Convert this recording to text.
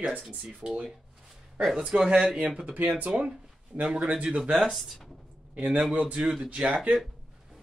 You guys can see fully. All right, let's go ahead and put the pants on. And then we're gonna do the vest, and then we'll do the jacket.